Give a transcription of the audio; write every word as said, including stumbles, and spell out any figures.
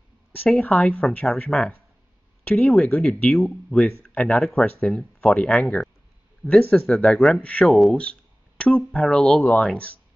Say hi from Cherish Math. Today we're going to deal with another question for the angle. This is the diagram shows two parallel lines.